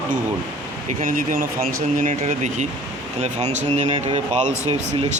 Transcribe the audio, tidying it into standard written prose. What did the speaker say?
2 volt. এখানে যদি আমরা ফাংশন জেনারেটারে দেখি, তাহলে ফাংশন জেনারেটারে pulse wave selection.